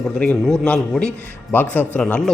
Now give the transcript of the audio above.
பொறுத்த வரைக்கும் 100 நாள் ஓடி பாக்ஸ் ஆஃபீஸில் நல்ல